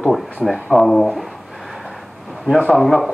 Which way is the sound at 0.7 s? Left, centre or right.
Centre.